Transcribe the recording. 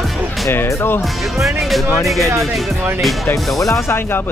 Eh, ito. Good morning, Good morning, Kuya Eddie. Good morning. Big time to. Wala ka sa akin kapon.